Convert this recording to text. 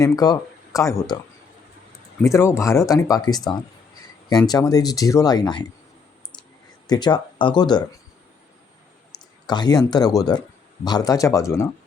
नेमकं काय होतं? मित्र, भारत आणि पाकिस्तान यांच्यामध्ये जी झिरो लाईन आहे, त्याच्या अगोदर काही अंतर अगोदर भारताच्या बाजूनं.